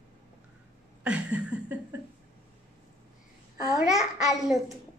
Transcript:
Ahora hazlo tú.